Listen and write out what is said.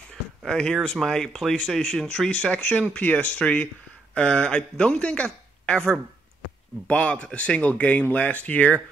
Here's my PlayStation 3 section, PS3. I don't think I've ever bought a single game last year.